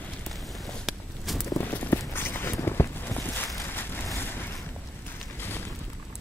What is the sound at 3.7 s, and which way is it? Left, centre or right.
Vehicle, left.